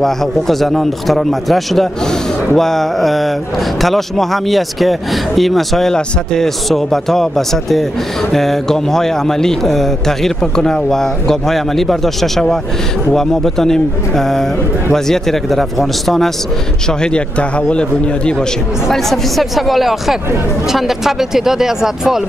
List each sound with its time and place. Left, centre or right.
0.0 s speech: centre
17.0 s a man's voice: left
18.9 s speech: centre